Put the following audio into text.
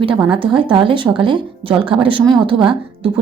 বানাতে হয় তাহলে সকালে জলখাবারের সময় অথবা দুপুরে।